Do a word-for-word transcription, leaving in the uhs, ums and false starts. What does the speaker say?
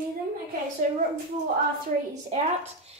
Okay, so Roktavor R three is out.